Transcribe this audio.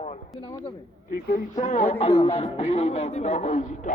ঠিকই তো, আল্লাহর প্রিয় বান্দা ওই যেটা।